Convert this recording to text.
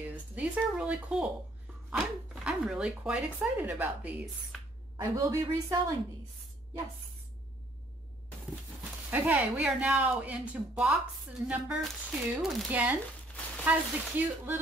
These are really cool. I'm really quite excited about these. I will be reselling these. Yes. Okay, we are now into box number 2. Again, has the cute little